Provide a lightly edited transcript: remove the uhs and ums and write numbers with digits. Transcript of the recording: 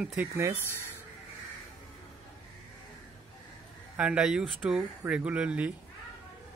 Thickness, and I used to regularly.